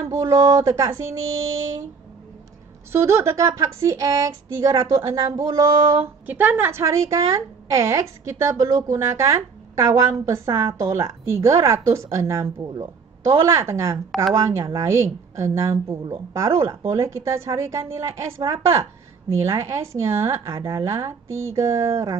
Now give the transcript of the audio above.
Dekat sini. Sudut dekat paksi X 360. Kita nak carikan X, kita perlu gunakan kawan besar tolak 360. Tolak dengan kawan yang lain 60. Barulah boleh kita carikan nilai S berapa. Nilai S-nya adalah 300.